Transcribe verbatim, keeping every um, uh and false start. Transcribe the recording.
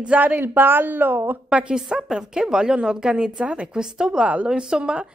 Il ballo. Ma chissà perché vogliono organizzare questo ballo, insomma.